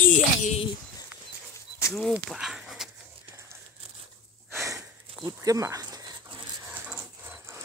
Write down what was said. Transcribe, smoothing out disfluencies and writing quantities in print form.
Yay. Super. Gut gemacht.